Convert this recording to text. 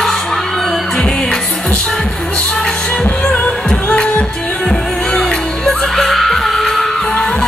ฉันรู้ดี ฉันรู้ตัวดี มันจะเป็นไปอย่างไร